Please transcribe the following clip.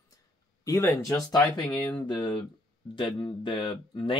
Even just typing in the name.